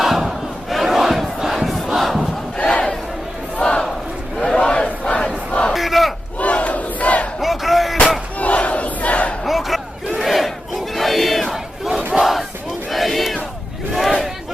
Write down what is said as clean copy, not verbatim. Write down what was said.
Україна! Україна!